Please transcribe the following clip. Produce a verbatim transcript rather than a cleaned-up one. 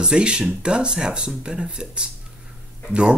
Normalization does have some benefits.